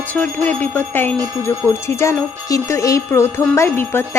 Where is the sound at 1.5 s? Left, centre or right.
Left.